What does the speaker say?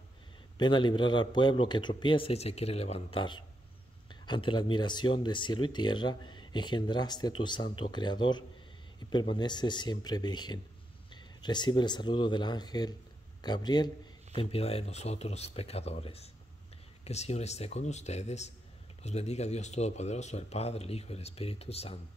Ven a librar al pueblo que tropieza y se quiere levantar. Ante la admiración de cielo y tierra, engendraste a tu santo Creador y permaneces siempre virgen. Recibe el saludo del ángel Gabriel, ten piedad de nosotros pecadores. Que el Señor esté con ustedes. Los bendiga Dios Todopoderoso, el Padre, el Hijo y el Espíritu Santo.